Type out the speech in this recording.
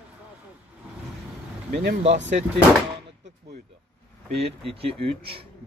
Benim bahsettiğim dağınıklık buydu. 1, 2, 3.